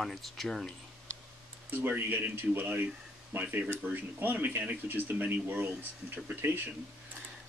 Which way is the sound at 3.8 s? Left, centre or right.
Right.